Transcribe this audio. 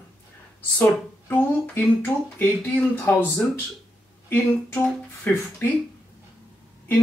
So 2 into 18,000 into 50.